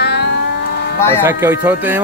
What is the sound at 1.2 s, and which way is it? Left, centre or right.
Speech, centre.